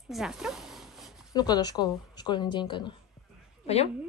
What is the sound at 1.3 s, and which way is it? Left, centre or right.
A woman's voice, centre.